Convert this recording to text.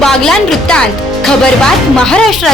बागलाण वृत्तांत, खबरबात महाराष्ट्र.